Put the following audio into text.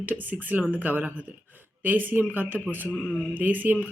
6இல் வந்து கவர் ஆகுது. தேசியம் காத்த.